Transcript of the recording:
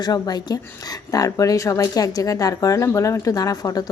সবাইকে। তারপরে সবাইকে এক জায়গায় দাঁড় করালাম, বললাম একটু দাঁড়া ফটো।